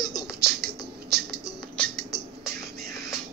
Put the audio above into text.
Ooh, chicka, ooh, chicka, ooh, chicka, ooh, meow, meow.